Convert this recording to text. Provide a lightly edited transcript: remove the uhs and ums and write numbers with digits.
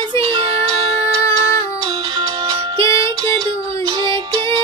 के एक दूजे के।